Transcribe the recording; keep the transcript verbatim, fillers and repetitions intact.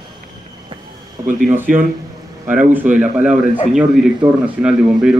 A continuación, hará uso de la palabra el señor Director Nacional de Bomberos.